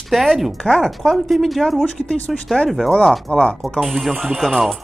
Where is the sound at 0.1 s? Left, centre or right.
Centre.